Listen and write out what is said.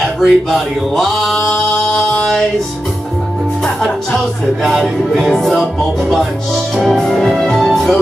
Everybody lies. A toast to that invisible bunch.